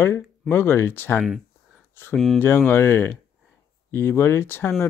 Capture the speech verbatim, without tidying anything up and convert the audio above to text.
먹을 찬, 순정을 입을 찬으로.